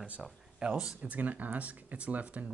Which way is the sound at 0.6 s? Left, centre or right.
Centre.